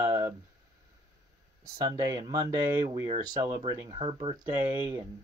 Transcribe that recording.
Sunday and Monday, we are celebrating her birthday and